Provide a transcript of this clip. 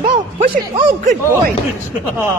Ball, push it. Oh, good boy.